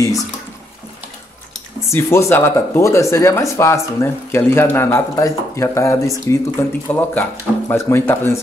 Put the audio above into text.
Isso. Se fosse a lata toda, seria mais fácil, né? Porque ali já na lata já tá descrito o tanto que tem que colocar. Mas como a gente tá fazendo